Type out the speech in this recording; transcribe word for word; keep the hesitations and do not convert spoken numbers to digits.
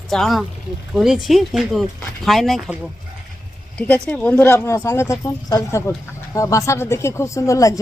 চা করেছি কিন্তু খাই নাই, খাবো। ঠিক আছে বন্ধুরা, আপনারা সঙ্গে থাকুন, সাথে থাকুন। বাসাটা দেখে খুব সুন্দর লাগছে।